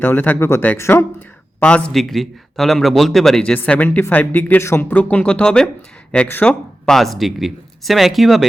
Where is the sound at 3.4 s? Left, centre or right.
Left.